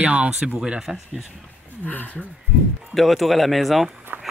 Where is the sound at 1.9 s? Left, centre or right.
Left.